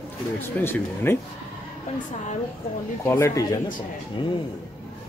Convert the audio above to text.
થોડું એક્સપેન્સિવ છે નહીં? પણ સારું. ક્વોલિટી છે ને પણ.